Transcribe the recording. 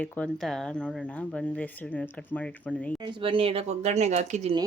ಬೇಕು ಅಂತ ನೋಡೋಣ. ಬಂದು ಹೆಸರು ಕಟ್ ಮಾಡಿ ಇಟ್ಕೊಂಡಿದ್ದೀನಿ ಫ್ರೆಂಡ್ಸ್. ಬನ್ನಿ, ಎಲ್ಲ ಒಗ್ಗರಣೆಗೆ ಹಾಕಿದ್ದೀನಿ.